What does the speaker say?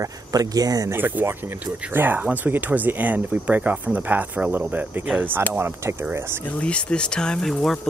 But again, it's like walking into a trap. Yeah, once we get towards the end, we break off from the path for a little bit because I don't want to take the risk. At least this time, we wore